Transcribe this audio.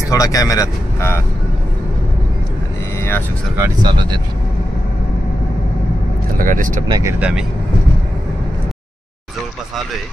थोडा कॅमेऱ्यात. हा, आणि अशोक सर गाडी चालवतात, त्याला काय डिस्टर्ब नाही करीत आम्ही. जवळपास आलोय.